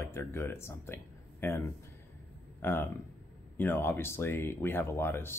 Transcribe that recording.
Like they're good at something. And, you know, obviously we have a lot of